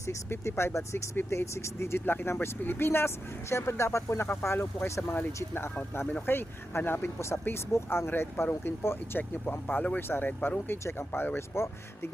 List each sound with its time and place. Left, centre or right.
0.3 s speech: left
8.1 s speech: left